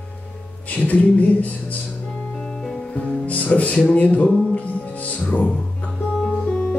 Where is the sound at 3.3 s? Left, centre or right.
Left.